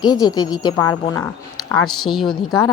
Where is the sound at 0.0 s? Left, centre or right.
Centre.